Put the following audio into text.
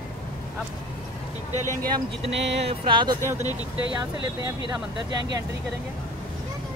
अब टिकटें लेंगे हम, जितने अफराद होते हैं उतनी टिकटें यहाँ से लेते हैं, फिर हम अंदर जाएंगे, एंट्री करेंगे।